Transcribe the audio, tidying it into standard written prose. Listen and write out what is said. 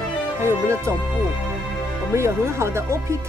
还有我们的总部，我们有很好的 OPK。